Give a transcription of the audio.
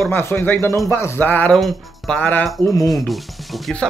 Informações ainda não vazaram para o mundo. O que sabemos?